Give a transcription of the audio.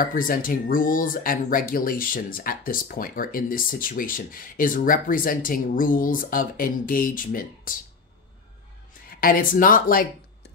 Representing rules and regulations at this point or in this situation, is representing rules of engagement. And it's not like,